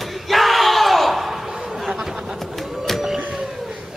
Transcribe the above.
Ja!